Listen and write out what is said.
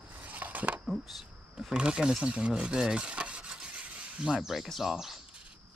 Oops. If we hook into something really big, it might break us off.